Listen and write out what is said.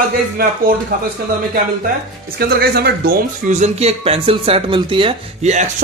Guys मैं आपको और दिखाता हूँ इसके अंदर हमें क्या मिलता है। इसके अंदर गाइस हमें डोम्स फ्यूजन की एक पेंसिल सेट मिलती है। ये एक्स्ट्रा।